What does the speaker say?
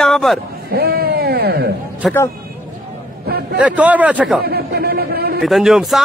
यहाँ पर छक्का, एक और बड़ा छक्का। अंजुम।